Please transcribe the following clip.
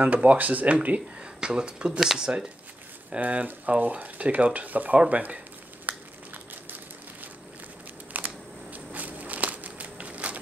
And the box is empty, so let's put this aside and I'll take out the power bank.